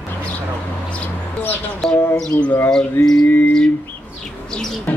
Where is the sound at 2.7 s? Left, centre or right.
Centre.